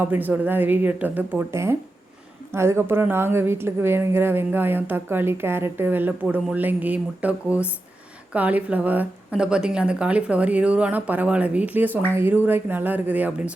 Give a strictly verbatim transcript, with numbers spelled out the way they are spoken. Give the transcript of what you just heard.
அப்படின்னு சொல்லிட்டு தான் அந்த வீடியோ எடுத்து வந்து போட்டேன். அதுக்கப்புறம் நாங்கள் வீட்டுக்கு வேணுங்கிற வெங்காயம், தக்காளி, கேரட்டு, வெள்ளைப்பூடு, முள்ளங்கி, முட்டைக்கோஸ், காலிஃப்ளவர். அந்த பார்த்தீங்களா, அந்த காலிஃப்ளவர் இருபது ரூபானா பரவாயில்ல. வீட்லேயே சொன்னாங்க இருபது ரூபாய்க்கு நல்லா இருக்குதே அப்படின்னு.